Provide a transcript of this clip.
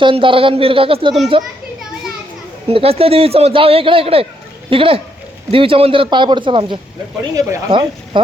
दरगान बिरगा कसलं तुमचं? कसल्या देवीचं? जाऊ इकडे इकडे इकडे, देवीच्या मंदिरात पाय पड. चल आमच्या. पडेंगे भाई. हां.